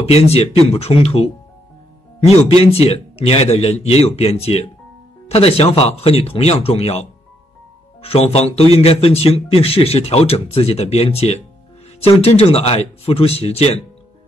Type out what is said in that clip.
边界并不冲突，你有边界，你爱的人也有边界，他的想法和你同样重要。双方都应该分清并适时调整自己的边界，将真正的爱付诸实践。